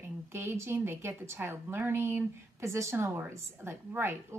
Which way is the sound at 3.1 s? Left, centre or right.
Right.